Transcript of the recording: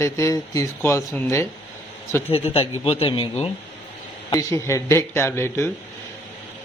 అయితే తీసుకోవాల్సిందే. సో అయితే తగ్గిపోతాయి మీకు. Headache tablet.